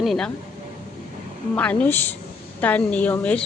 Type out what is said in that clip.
জানি না, মানুষ তার নিয়মের।